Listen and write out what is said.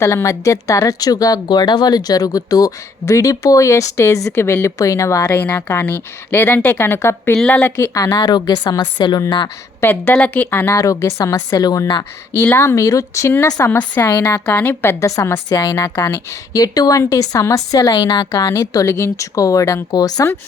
మధ్య తరచుగా గొడవలు జరుగుతూ విడిపోయే స్టేజ్కి వెళ్ళిపోయిన వారైనా కానీ, లేదంటే కనుక పిల్లలకి అనారోగ్య సమస్యలున్నా, పెద్దలకి అనారోగ్య సమస్యలు ఉన్నా, ఇలా మీరు చిన్న సమస్య అయినా కానీ పెద్ద సమస్య అయినా కానీ ఎటువంటి సమస్యలైనా కానీ తొలగించుకోవడం కోసం.